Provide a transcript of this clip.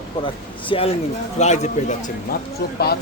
করা চ্যালেঞ্জিং প্রাইজে পেয়ে যাচ্ছেন মাত্র 5।